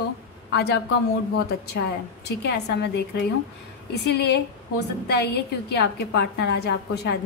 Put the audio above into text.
आज आपका मूड बहुत अच्छा है, ठीक है, ऐसा मैं देख रही हूँ। इसीलिए हो सकता है ये क्योंकि आपके पार्टनर आज आपको शायद।